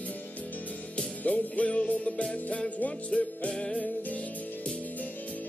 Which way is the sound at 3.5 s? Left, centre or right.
Centre.